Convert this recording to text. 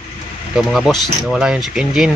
Ito mga boss, nawala yung check engine.